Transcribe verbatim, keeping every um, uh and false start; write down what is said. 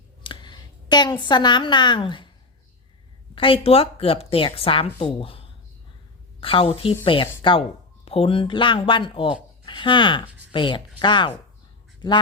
แก่งสนามนาง ไข่ตัวเกือบแตกสามตัว เข้าที่แปดเก้าผลล่างวันออกห้าแปดเก้า